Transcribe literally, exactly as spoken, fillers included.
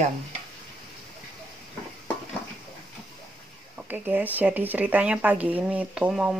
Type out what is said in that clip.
Oke guys, jadi ceritanya pagi ini tuh mau